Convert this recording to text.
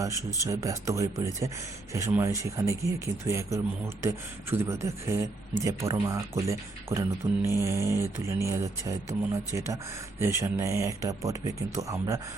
ব্যস্ত হয়ে পড়েছে। সে সময় সেখানে গিয়ে কিন্তু এক মুহূর্তে সুদীপা দেখে যে পরমা কোলে করে নতুন নিয়ে তুলে নিয়ে যাচ্ছে। তো মনে হচ্ছে এটা একটা পর্বে কিন্তু আমরা।